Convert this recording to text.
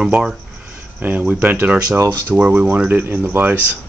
Bar, and we bent it ourselves to where we wanted it in the vise.